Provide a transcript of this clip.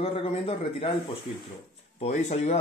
Os recomiendo retirar el postfiltro. Podéis ayudar.